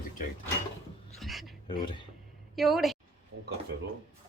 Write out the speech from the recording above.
느끼하기 때문에 요래 요래. 콩카페로.